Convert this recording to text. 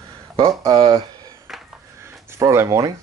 Well, it's Friday morning.